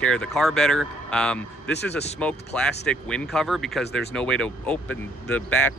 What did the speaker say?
Care of the car better. This is a smoked plastic wind cover because there's no way to open the back.